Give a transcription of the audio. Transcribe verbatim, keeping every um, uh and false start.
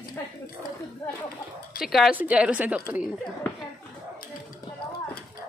Si Carl, si Jairus, si Doctrina.